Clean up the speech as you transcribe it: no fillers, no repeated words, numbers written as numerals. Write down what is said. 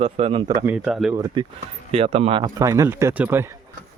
तासानंतर आम्ही इथं आले वरती. हे आता फायनल टचअप आहे.